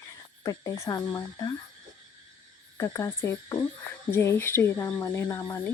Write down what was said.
పెట్టేసాను అనమాట. ఇంకా కాసేపు జై శ్రీరామ్ అనే నామాన్ని.